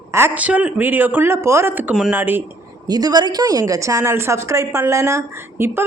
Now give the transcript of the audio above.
Actual வீடியோக்குள்ளே போகிறதுக்கு முன்னாடி இது வரைக்கும் எங்கள் சேனல் சப்ஸ்கிரைப் பண்ணலைன்னா இப்போ.